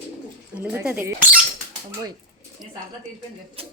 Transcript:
నలుగుతుంది. అమ్మోయ్.